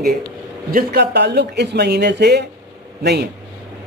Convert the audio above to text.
जिसका ताल्लुक इस महीने से नहीं है।